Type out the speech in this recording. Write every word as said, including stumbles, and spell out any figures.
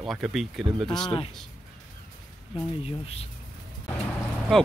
Like a beacon in the distance. Aye. Only just. Oh.